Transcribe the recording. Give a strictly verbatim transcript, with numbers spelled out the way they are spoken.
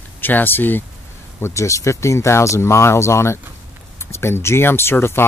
chassis with just fifteen thousand miles on it. It's been G M certified.